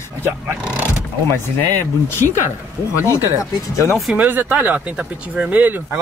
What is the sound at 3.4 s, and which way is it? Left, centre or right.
Speech, left.